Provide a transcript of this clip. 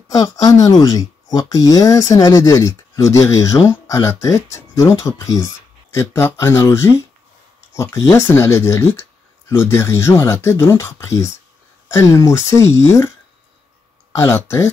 Par analogie, وقياسا على ذلك, le dirigeant à la tête de l'entreprise. Et par analogie, وقياسا على ذلك, le dirigeant à la tête de l'entreprise. المسير à la tête.